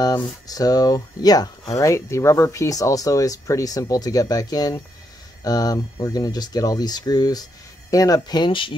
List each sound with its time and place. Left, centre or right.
0.0 s speech: centre